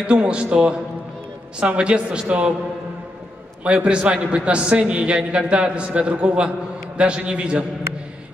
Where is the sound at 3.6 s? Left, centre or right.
Right.